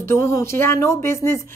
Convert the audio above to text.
Doing home. She had no business.